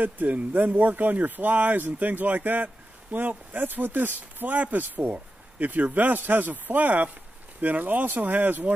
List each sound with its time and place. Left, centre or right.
0.0 s speech: right